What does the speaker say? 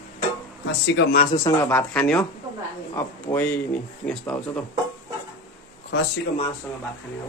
खसीको मासुसँग भात खाने हो। अपोइ नि किन यस्तो आउँछ त, खसीको मासुसँग भात खाने हो।